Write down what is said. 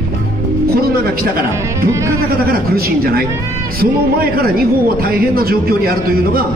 コロナが来たから、物価高だから苦しいんじゃない。その前から日本は大変な状況にあるというのが。